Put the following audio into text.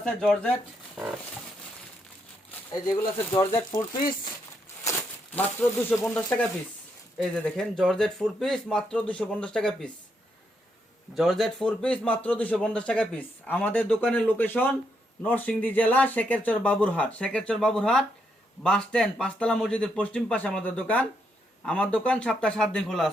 আছে জর্জেট, এই যেগুলো আছে জর্জেট 4 পিস মাত্র 250 টাকা পিস। এই যে দেখেন জর্জেট 4 পিস মাত্র 250 টাকা piece. Georgette 4 piece মাত্র 250 টাকা পিস। আমাদের দোকানের লোকেশন নরসিংদী জেলা, শেখেরচর বাবুরহাট, শেখেরচর বাবুরহাট বাস স্ট্যান্ড, পাঁচতলা মসজিদের পশ্চিম পাশে আমাদের দোকান। আমার দোকান সপ্তাহে 7 দিন খোলা আছে।